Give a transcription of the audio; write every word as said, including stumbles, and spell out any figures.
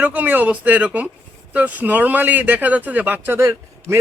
এরকমই অবস্থা এরকম। তো নর্মালি দেখা যাচ্ছে যে বাচ্চাদের।